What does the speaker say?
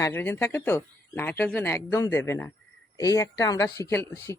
Nitrogen থাকে তো, nitrogen একদম দেবে না। এই একটা আমরা শিখে।